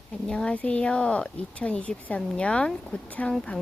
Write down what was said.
안녕하세요. 2023년 고창.